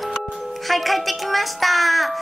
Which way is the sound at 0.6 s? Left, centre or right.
Centre.